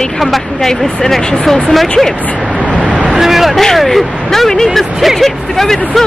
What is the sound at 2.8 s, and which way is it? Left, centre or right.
Vehicle, right.